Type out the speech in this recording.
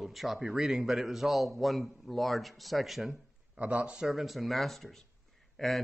Choppy reading, but it was all one large section about servants and masters. And